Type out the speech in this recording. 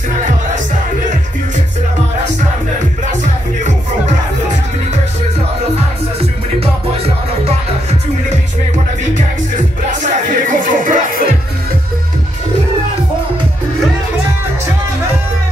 That's standard. Few trips to the bar, that's standard. But that's life when you come from Bradford. Too many questions, not enough answers. Too many bad boys, not enough banter. Too many bitch made wanna be gangsters. But that's life when you come from Bradford.